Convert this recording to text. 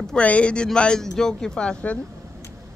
Prayed in my jokey fashion.